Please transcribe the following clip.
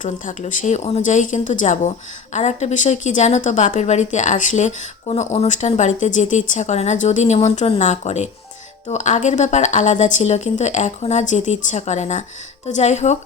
থাকলো, সেই অনুযায়ী কিন্তু যাব। আর একটা বিষয় কি জানো তো, বাপের বাড়িতে আসলে কোনো অনুষ্ঠান বাড়িতে যেতে ইচ্ছা করে না যদি নিমন্ত্রণ না করে। তো আগের ব্যাপার আলাদা ছিল, কিন্তু এখন আর যেতে ইচ্ছা করে না। তো যাই হোক।